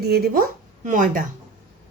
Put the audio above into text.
দিয়ে দেব ময়দা।